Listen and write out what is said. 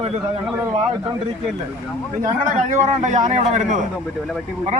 ഞങ്ങളിത് വാ വെച്ചോണ്ടിരിക്കുകയല്ലേ. ഇത് ഞങ്ങളുടെ കഴിവുറവുണ്ട് ഈ ആന ഇവിടെ വരുന്നത്.